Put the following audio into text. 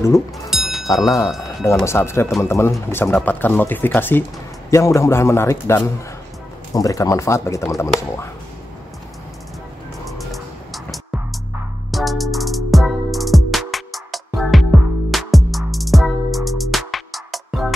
Dulu, karena dengan subscribe teman-teman bisa mendapatkan notifikasi yang mudah-mudahan menarik dan memberikan manfaat bagi teman-teman semua.